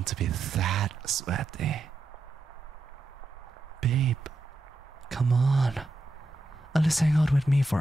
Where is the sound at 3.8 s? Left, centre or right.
Right.